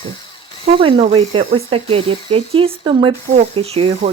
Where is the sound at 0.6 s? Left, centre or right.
Centre.